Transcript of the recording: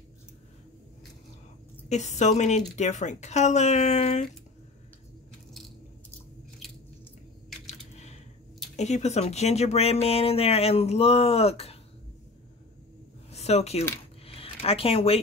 It's so many different colors. And she put some gingerbread man in there, and look, so cute. I can't wait.